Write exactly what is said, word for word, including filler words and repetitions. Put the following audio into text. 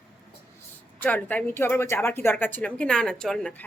চলো। তাই মিঠু আবার বলছে আবার কি দরকার ছিল, আমি কি না না চল না।